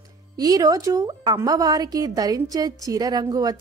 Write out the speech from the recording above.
ఈరోజు అమ్మవారికి ధరించే చీర రంగు.